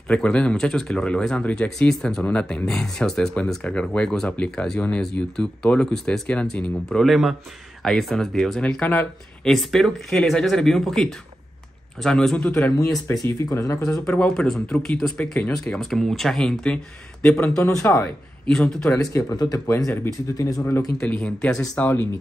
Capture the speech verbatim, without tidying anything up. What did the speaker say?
Recuerden, muchachos, que los relojes Android ya existen, son una tendencia. Ustedes pueden descargar juegos, aplicaciones, YouTube, todo lo que ustedes quieran sin ningún problema. Ahí están los videos en el canal. Espero que les haya servido un poquito. O sea, no es un tutorial muy específico, no es una cosa súper guau, pero son truquitos pequeños que digamos que mucha gente de pronto no sabe. Y son tutoriales que de pronto te pueden servir si tú tienes un reloj inteligente, has estado limitado.